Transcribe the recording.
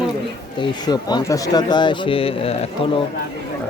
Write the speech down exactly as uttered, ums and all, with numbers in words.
তেইশশো পঞ্চাশ টাকায় সে এখনও।